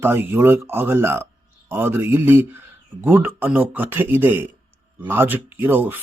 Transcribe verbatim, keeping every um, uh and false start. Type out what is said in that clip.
ಹೇಳೋಕ್ ಆಗಲ್ಲ. ಆದರೆ ಇಲ್ಲಿ ಗುಡ್ ಅನ್ನೋ ಕಥೆ ಇದೆ, ಲಾಜಿಕ್ ಇರೋ.